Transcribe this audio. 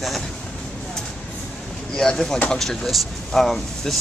Yeah, I definitely punctured this. This